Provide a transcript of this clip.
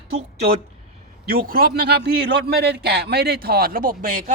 ทุกจุด อยู่ครบนะครับพี่รถไม่ได้แกะไม่ได้ถอดระบบเบรกก็